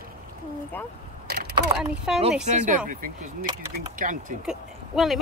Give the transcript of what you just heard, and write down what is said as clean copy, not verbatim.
There we go. Oh, and he found this as well. Everything because Nicky's been canting. Well, it